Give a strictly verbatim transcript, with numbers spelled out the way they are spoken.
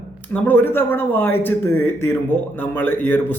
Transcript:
നമ്മൾ ഒരു തവണ വായിച്ച് തീ- തീരുമ്പോൾ നമ്മൾ ഈ ഒരു പുസ്തകം.